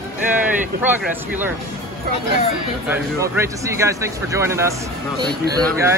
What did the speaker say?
Yay, progress, we learned. Progress. Well, great to see you guys. Thanks for joining us. No, thank you for having us.